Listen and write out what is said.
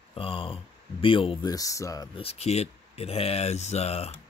build this kit. It has